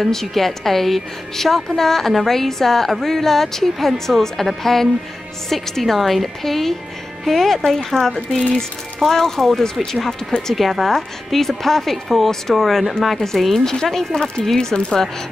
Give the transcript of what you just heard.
You get a sharpener, an eraser, a ruler, two pencils and a pen, 69p. Here they have these file holders which you have to put together. These are perfect for storing magazines. You don't even have to use them for